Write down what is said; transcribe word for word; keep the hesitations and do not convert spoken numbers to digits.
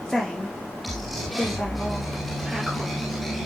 แสง เปลี่ยนแปลงโลก ห้าคน